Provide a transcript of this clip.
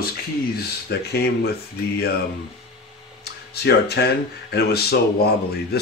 Keys that came with the CR10, and it was so wobbly.